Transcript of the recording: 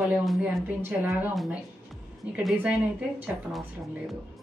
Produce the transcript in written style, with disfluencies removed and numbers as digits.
భలే ఉంది అనిపించేలాగా ఉన్నాయి. ఇక డిజైన్ అయితే చెప్పనవసరం లేదు.